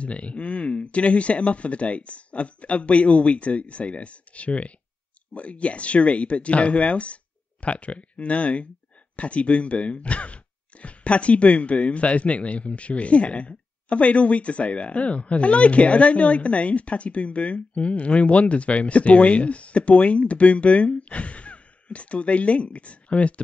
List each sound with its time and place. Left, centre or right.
0.0 s speech: left